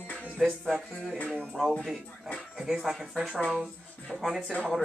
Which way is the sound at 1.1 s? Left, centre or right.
Left.